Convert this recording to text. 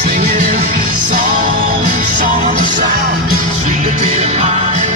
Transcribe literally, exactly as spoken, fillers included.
Singing song, song of the South, sweet potato pie.